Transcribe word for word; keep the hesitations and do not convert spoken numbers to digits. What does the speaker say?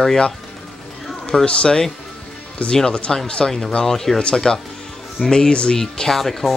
Area, per se. Because, you know, the time's starting to run out here. It's like a mazy catacomb.